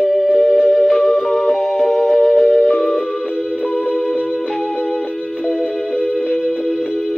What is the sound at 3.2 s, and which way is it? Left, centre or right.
Music, left.